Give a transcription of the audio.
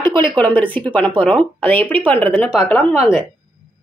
நாட்டுக்கோழி குழம்பு ரெசிபி பண்ண போகிறோம். அதை எப்படி பண்ணுறதுன்னு பார்க்கலாம் வாங்க.